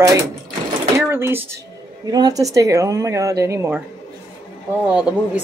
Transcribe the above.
Right. You're released. You don't have to stay here. Oh my god, anymore. Oh, the movies.